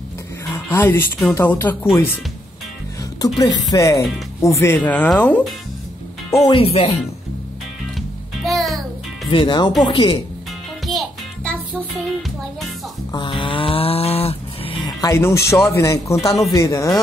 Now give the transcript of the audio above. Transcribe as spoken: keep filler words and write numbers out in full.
Ai, deixa eu te perguntar outra coisa. Tu prefere o verão ou o inverno? Verão. Verão, por quê? Porque tá chovendo, olha só. Ah, aí não chove, né? Quando tá no verão.